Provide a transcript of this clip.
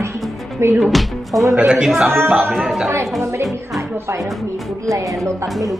ไม่รู้ เพราะมัน แต่จะกินซ้ำหรือเปล่าไม่แน่ใจ ใช่เพราะมันไม่ได้มีขายทั่วไปนะมีฟู้ดแลนด์โลตัสไม่รู้